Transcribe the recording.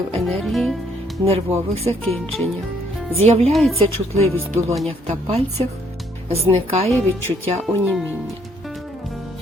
Енергії в нервових закінченнях. З'являється чутливість в долонях та пальцях, зникає відчуття оніміння.